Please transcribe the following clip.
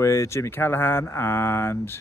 With Jimmy Callaghan and